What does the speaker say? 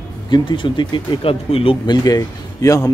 गिनती चुनती के एक आध कोई लोग मिल गए या हम।